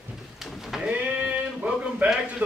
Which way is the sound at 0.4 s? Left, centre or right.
Centre.